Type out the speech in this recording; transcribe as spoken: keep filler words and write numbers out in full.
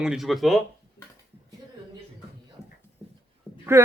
장군이 죽었어? 걔도 연개소문이에요? 그래.